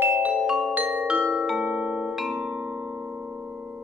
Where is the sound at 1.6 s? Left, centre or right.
Centre.